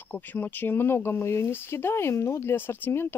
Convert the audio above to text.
В общем, очень много мы ее не съедаем, но для ассортимента